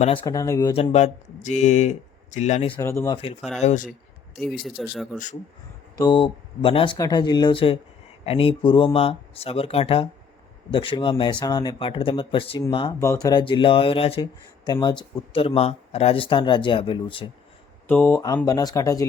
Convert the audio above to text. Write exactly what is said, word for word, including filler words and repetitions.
બનાસકાંઠાના વિભાજન બાદ જે જિલ્લાની સરહદોમાં ફેરફાર આવ્યો છે તે વિશે ચર્ચા કરશું. તો બનાસકાંઠા જિલ્લો છે એની પૂર્વમાં સાબરકાંઠા, દક્ષિણમાં મહેસાણા અને પાટણ તેમજ પશ્ચિમમાં વાવ-થરાદ જિલ્લાઓ આવેલા છે, તેમજ ઉત્તરમાં રાજસ્થાન રાજ્ય આવેલું છે. તો આમ બનાસકાંઠા જિલ્લા.